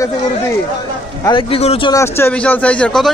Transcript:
গরুটি। আরেকটি গরু চলে আসছে বিশাল সাইজের। কত?